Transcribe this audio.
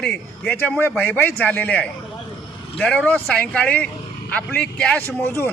याच्यामुळे भयभीत झालेले आहे. दररोज सायंकाळी आपली कॅश मोजून.